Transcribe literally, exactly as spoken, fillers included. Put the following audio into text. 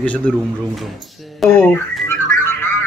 শুধু room room room. ও।